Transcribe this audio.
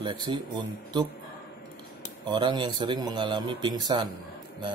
Refleksi untuk orang yang sering mengalami pingsan. Nah,